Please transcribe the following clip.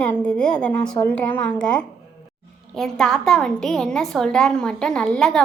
நடந்தது அதை நான் சொல்கிறேன் வாங்க. என் தாத்தா வந்துட்டு என்ன சொல்கிறாருன்னு மட்டும் நல்லா.